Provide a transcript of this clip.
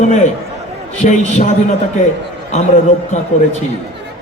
সেই স্বাধীনতাকে আমরা রক্ষা করেছি।